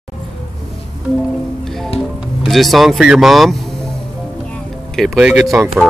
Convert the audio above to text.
Is this song for your mom? Yeah. Okay, play a good song for her.